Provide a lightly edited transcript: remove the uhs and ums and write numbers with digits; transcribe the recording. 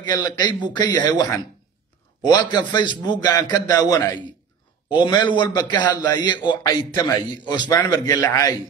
Geelle qayb buu ka yahay waxan oo halkan Facebooka aan ka daawanayay oo meel walba ka hadlayay oo caytamayay oo Ismaaciil Cumar Geelle caayay.